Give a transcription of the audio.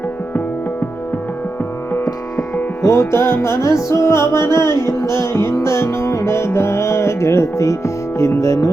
ಹೋತ ಮನಸ್ಸು ಅವನ ಹಿಂದ ಹಿಂದ ನೋಡದ ಗೆಳತಿ, ಹಿಂದ.